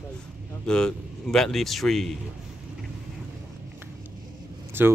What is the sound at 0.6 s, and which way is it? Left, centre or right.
A man's voice, centre.